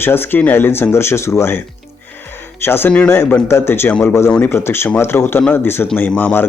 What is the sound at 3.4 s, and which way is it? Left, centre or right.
Speech, left.